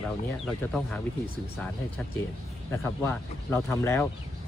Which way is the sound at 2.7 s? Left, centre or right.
Centre.